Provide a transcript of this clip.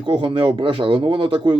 Нікого не ображало. Ну, воно такою.